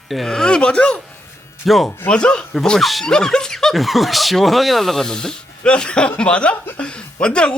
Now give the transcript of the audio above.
예. 맞아? 야, 맞아? 뭔가 시원하게 날아갔는데? 맞아? 맞냐고?